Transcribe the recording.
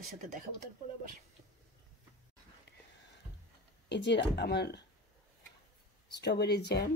সাথে দেখাবো তারপর আবার। এই যে আমার স্ট্রবেরি জ্যাম।